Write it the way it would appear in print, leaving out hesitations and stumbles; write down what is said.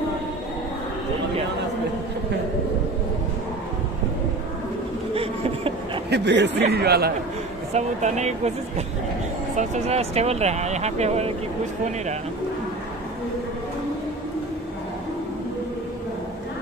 बेसीढ़ी वाला है। सब उतरने की कोशिश कर, सब सोच रहा स्टेबल रहा, यहाँ पे हो रहा कि कुछ हो नहीं रहा।